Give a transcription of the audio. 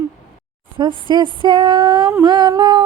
సస్యశ్యామలాం.